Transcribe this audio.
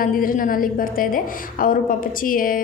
ಅಂದಿದ್ದರೆ ನಾನು ಅಲ್ಲಿಗೆ ಬರ್ತಾಯಿದ್ದೆ. ಅವರು ಪಾಪ.